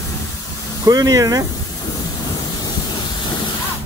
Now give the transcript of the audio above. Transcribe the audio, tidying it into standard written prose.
Koy onu yerine.